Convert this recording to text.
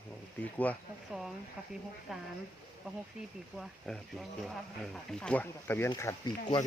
ปีกว่า 62 กับปี 63 กับ 64 ปีกว่า เออ ปีกว่า เออ ปีกว่า ทะเบียนขาดปีกว่า